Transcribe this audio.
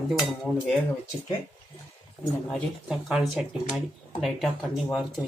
வந்து ஒரு 3 வேக வச்சுட்டு இந்த மாதிரி தக்காளி சட்னி மாதிரி லைட்டாக பண்ணி வறுத்து.